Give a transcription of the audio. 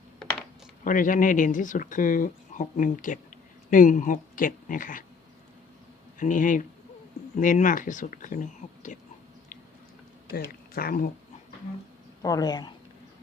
เพราะดิฉันให้เด่นที่สุดคือ617 167เนี่ยค่ะ อันนี้ให้ เน้นมากที่สุดคือ167แต่36ก็แรง